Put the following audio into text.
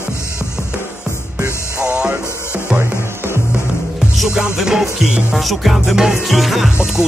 Szukam wymówki, ha! Od